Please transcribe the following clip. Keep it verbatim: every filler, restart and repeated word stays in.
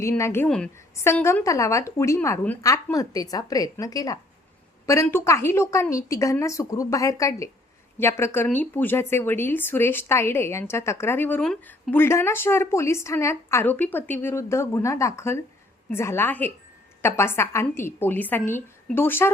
मुलींना घेऊन संगम तलावात उडी मारून आत्महत्येचा प्रयत्न केला, परंतु काही लोकांनी तिघांना सुखरूप बाहेर काढले. या प्रकरणी पूजाचे वडील सुरेश तायडे यांच्या तक्रारीवरून बुलढाणा शहर पोलीस ठाण्यात आरोपी पतीविरुद्ध गुन्हा दाखल झाला आहे. तपासाअंती पोलिसांनी दोषारोप.